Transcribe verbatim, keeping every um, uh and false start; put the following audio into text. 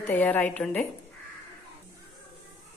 തയ്യാറായിട്ടുണ്ട്.